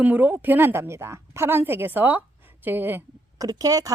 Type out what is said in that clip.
금으로 변한답니다. 파란색에서 이제 그렇게.